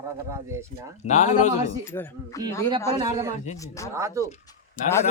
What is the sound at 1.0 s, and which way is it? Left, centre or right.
Speech, left.